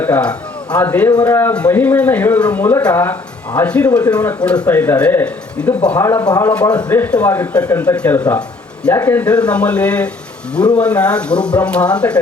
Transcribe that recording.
ಆ ದೇವರ ಮಹಿಮೆಯನ್ನು ಹೇಳೋದ್ರ ಮೂಲಕ ಆಶೀರ್ವಚನವನ್ನು ಕೊಡಿಸ್ತಾ ಇದ್ದಾರೆ. ಇದು ಬಹಳ ಬಹಳ ಬಹಳ ಶ್ರೇಷ್ಠವಾಗಿರ್ತಕ್ಕಂಥ ಕೆಲಸ. ಯಾಕೆ ಅಂತ ಹೇಳಿದ್ರೆ ನಮ್ಮಲ್ಲಿ ಗುರುವನ್ನ ಗುರುಬ್ರಹ್ಮ ಅಂತ.